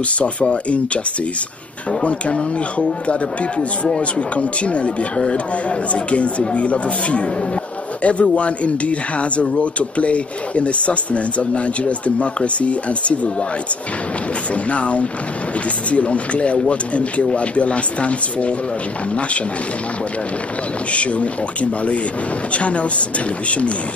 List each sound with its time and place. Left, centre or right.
0.2 s speech: left
14.5 s speech: left
20.9 s speech: left